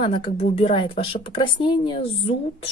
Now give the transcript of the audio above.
Она как бы убирает ваше покраснение, зуд,